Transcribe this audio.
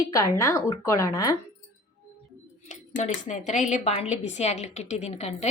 ಕಾಳನ್ನ ಹುರ್ಕೊಳ್ಳೋಣ. ನೋಡಿ ಸ್ನೇಹಿತರೆ, ಇಲ್ಲಿ ಬಾಣಲಿ ಬಿಸಿ ಆಗ್ಲಿಕ್ಕೆ ಇಟ್ಟಿದ್ದೀನಿ ಕಣ್ರಿ.